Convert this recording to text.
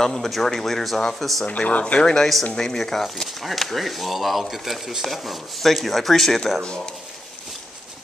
The Majority Leader's office, and they were very nice and made me a copy. All right, great. Well, I'll get that to a staff member. Thank you. I appreciate that. You're welcome.